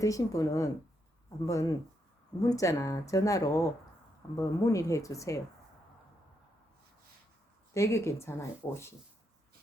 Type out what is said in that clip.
드신 분은 한번 문자나 전화로 한번 문의를 해주세요. 되게 괜찮아요, 옷이.